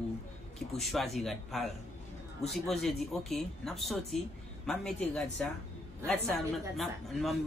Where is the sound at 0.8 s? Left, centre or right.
Centre.